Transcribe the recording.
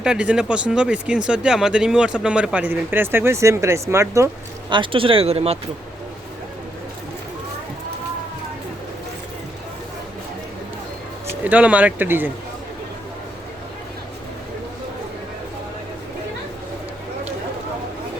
একটা ডিজাইনটা পছন্দ হবে স্ক্রিনশট দিয়ে আমাদের ইমো হোয়াটসঅ্যাপ নাম্বারে পাঠিয়ে দেবেন। প্রাইস থাকবে সেম প্রাইস, মাত্র 800 টাকা করে মাত্র। এটা হলো আরেকটা ডিজাইন।